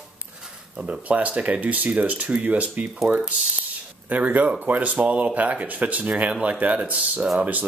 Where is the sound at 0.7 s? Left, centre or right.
Centre.